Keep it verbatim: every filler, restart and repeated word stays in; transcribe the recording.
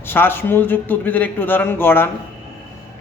শ্বাসমূলযুক্ত উদ্ভিদের একটি উদাহরণ গড়ান।